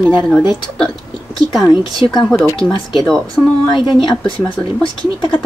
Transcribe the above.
になるので、ちょっと期間1週間ほど置きますけど、その間にアップしますので、もし気に入った方。